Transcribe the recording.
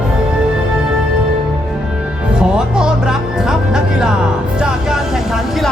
ขอต้อนรับทัพนักกีฬาจากการแข่งขันกีฬา